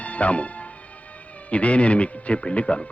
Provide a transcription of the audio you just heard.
రాము, ఇదే నేను మీకు ఇచ్చే పెళ్లి కానుక.